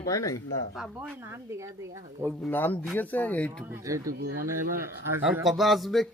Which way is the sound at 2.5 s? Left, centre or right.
Left.